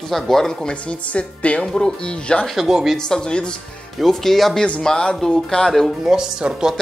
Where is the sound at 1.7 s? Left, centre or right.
Centre.